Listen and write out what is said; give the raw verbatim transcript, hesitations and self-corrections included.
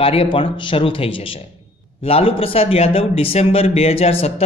કાર્ય પણ શરૂ થઈ જશે. લાલુ પ્રસાદ યાદવ ડિસેમ્બર બે હજાર સત્તર.